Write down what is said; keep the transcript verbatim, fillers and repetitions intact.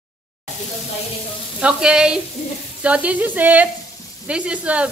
Because mayonnaise also. Okay. So this is it. This is a.